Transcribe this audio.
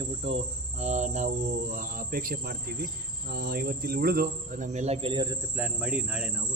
ಹೇಳ್ಬಿಟ್ಟು ನಾವು ಅಪೇಕ್ಷೆ ಮಾಡ್ತೀವಿ. ಇವತ್ತಿಲ್ಲಿ ಉಳಿದು ನಮ್ಮೆಲ್ಲ ಗೆಳೆಯರ ಜೊತೆ ಪ್ಲ್ಯಾನ್ ಮಾಡಿ ನಾಳೆ ನಾವು.